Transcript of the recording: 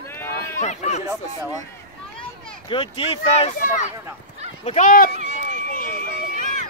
Get open, fella. Good defense. Come over here now. Look up.